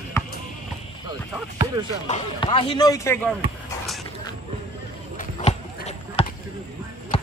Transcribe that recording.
Bro, talk shit or something. Nah, he know he can't guard me.